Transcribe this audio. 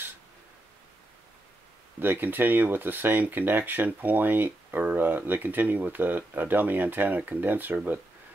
They continue with the same connection point, or they continue with a dummy antenna condenser, but